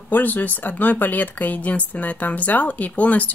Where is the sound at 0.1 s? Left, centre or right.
Left.